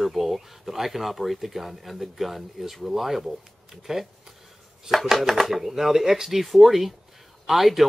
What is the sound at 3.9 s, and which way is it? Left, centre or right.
Speech, centre.